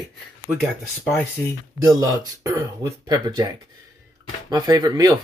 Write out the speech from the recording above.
We got the spicy deluxe with pepper jack. My favorite meal.